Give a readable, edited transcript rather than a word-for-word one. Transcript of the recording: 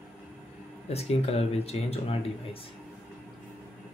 The screen color will change on our device.